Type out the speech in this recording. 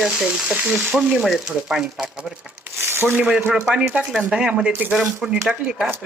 असेल तर तुम्ही फोडणीमध्ये थोडं पाणी टाका बरं का. फोडणीमध्ये थोडं पाणी टाकलं आणि दह्यामध्ये ते गरम फोडणी टाकली का. तर.